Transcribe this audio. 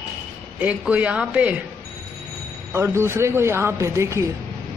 एक को यहाँ पे और दूसरे को यहाँ पे। देखिए।